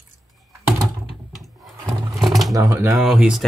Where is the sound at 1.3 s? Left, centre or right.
Centre.